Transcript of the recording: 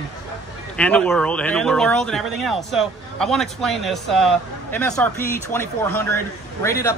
And the world, and the world, and everything else. So I want to explain this. MSRP 2400, rated up.